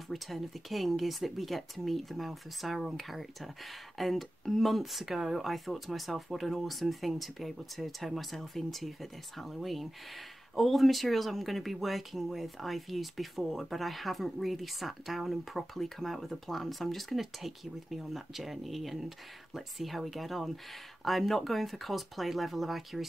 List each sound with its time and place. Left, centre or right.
0.1 s speech: centre